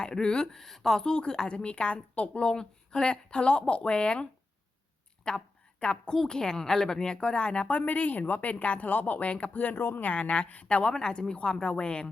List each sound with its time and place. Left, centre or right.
0.0 s a woman's voice: left
0.5 s a woman's voice: centre
1.0 s a woman's voice: left
7.7 s speech: left
9.7 s speech: left
10.0 s speech: left
10.9 s a woman's voice: centre